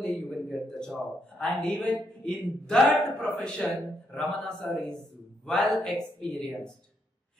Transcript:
You will get the job. And even in that profession, Ramana sir is well experienced.